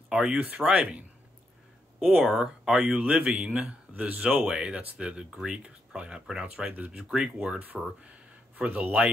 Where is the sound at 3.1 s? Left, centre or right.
Right.